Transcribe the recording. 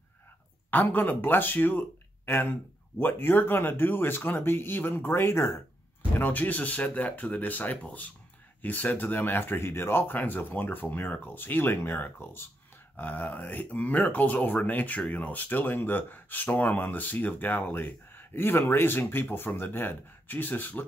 I'm going to bless you, and what you're going to do is going to be even greater. You know, Jesus said that to the disciples. He said to them after he did all kinds of wonderful miracles, healing miracles, miracles over nature, you know, stilling the storm on the Sea of Galilee, even raising people from the dead. Jesus looked